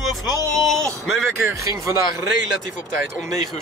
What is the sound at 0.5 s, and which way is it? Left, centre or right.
Speech, centre.